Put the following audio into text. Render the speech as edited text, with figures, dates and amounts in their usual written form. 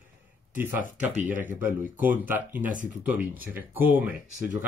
Ti fa capire che per lui conta innanzitutto vincere, come se giocava.